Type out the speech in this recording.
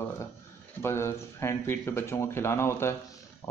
Hand feed पे बच्चों को खिलाना होता है।